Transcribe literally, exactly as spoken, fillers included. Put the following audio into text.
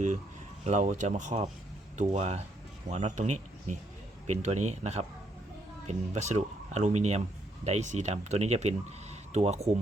เราจะมาครอบตัวหัวน็อตตรงนี้นี่เป็นตัวนี้นะครับ เป็นวัสดุอลูมิเนียมไดสีดำตัวนี้จะเป็นตัวคุม